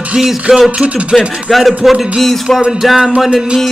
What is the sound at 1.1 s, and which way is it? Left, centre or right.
Speech, centre.